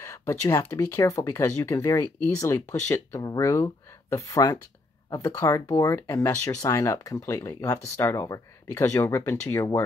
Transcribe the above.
But you have to be careful because you can very easily push it through the front of the cardboard and mess your sign up completely. You'll have to start over because you'll rip into your work.